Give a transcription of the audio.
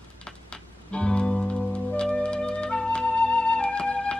(no speech)